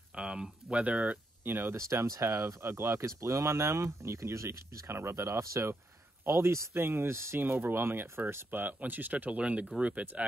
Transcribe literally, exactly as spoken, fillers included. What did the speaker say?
Um, whether, you know, the stems have a glaucous bloom on them, and you can usually just kind of rub that off. So all these things seem overwhelming at first, but once you start to learn the group, it's